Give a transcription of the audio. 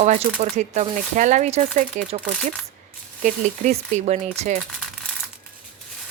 અવાજ ઉપરથી તમને ખ્યાલ આવી જશે કે ચોકો ચિપ્સ કેટલી ક્રિસ્પી બની છે.